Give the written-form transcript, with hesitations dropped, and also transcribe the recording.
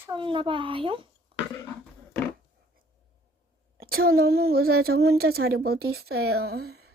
쳤나봐요. 저 너무 무서워요. 저 혼자 자리 못 있어요.